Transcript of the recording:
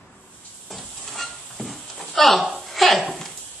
Oh, hey.